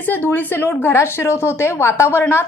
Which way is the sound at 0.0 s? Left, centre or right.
Left.